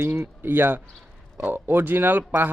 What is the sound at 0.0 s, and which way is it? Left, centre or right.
Speech, right.